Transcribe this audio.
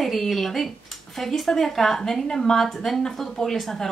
Δηλαδή φεύγει σταδιακά, δεν είναι matte, δεν είναι αυτό το πολύ σταθερό.